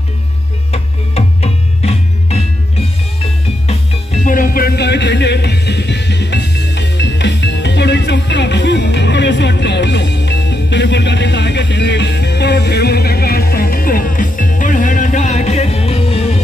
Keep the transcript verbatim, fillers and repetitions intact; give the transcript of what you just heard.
Barang-barang kae dene oleh Sang Prabu Rara Swantono. Telepon katitake dening para dewa kang kastaka. Pun hanandhakake.